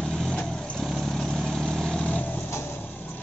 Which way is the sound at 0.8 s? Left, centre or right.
Centre.